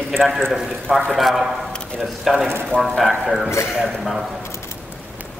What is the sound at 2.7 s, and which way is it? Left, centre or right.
Speech, left.